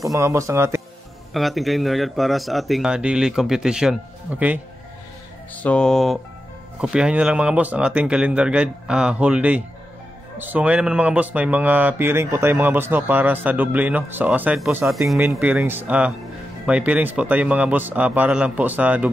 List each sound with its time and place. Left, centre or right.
0.0 s speech: centre